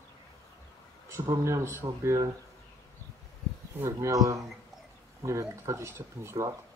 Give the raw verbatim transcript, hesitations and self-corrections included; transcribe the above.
Przypomniałem sobie, jak miałem, nie wiem, dwadzieścia pięć lat.